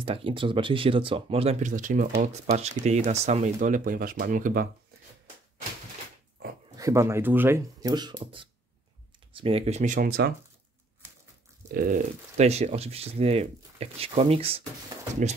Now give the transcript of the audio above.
Tak, intro zobaczyliście, to co? Może najpierw zacznijmy od paczki tej na samej dole, ponieważ mam ją chyba najdłużej już, od sobie jakiegoś miesiąca. Tutaj się oczywiście znajduje jakiś komiks.